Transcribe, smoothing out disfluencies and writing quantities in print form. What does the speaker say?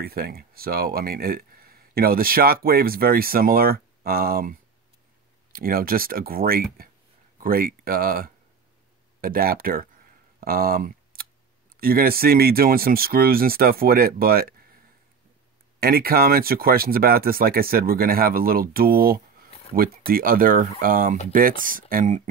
Everything. So, I mean, it, you know, the Shokwave is very similar. You know, just a great, great adapter. You're going to see me doing some screws and stuff with it, but any comments or questions about this, like I said, we're going to have a little duel with the other bits, and,